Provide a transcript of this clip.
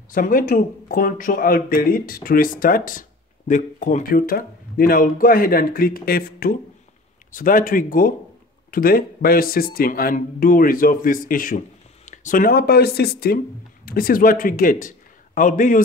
So I'm going to Control Alt Delete to restart the computer. Then I will go ahead and click F2 so that we go to the BIOS system and do resolve this issue. So in our BIOS system, this is what we get. I'll be